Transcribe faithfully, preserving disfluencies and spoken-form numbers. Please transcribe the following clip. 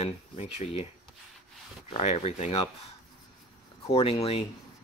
Make sure you dry everything up accordingly.